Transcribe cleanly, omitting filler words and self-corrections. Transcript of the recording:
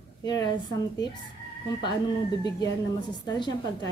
Here are some tips kung paano mo bibigyan ng masustansyang pagkain.